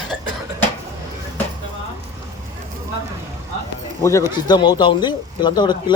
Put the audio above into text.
పూజకు సిద్ధం అవుతా ఉంది. వీళ్ళంతా కూడా.